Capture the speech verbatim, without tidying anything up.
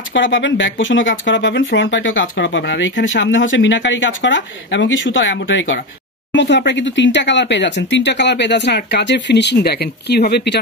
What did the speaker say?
কাজ করা পাবেন, ব্যাক পোর্শনও কাজ করা পাবেন, ফ্রন্ট পার্টেও কাজ করা পাবেন। আর এখানে সামনে হচ্ছে মিনাকারি কাজ করা এবং কি সুতার এমব্রয়ডারি করা। মধ্যে আপনারা কিন্তু তিনটা কালার পেয়ে যাচ্ছেন, তিনটা কালার পেয়ে যাচ্ছেন। আর কাজের ফিনিশিং দেখেন কিভাবে পিটানো।